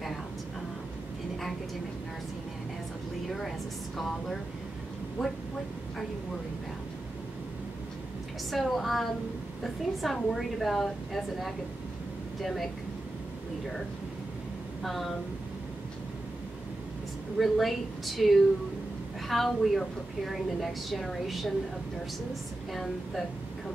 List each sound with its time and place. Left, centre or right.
3.3 s a woman's voice: centre
8.5 s a woman's voice: centre
14.8 s a woman's voice: centre
17.4 s a woman's voice: centre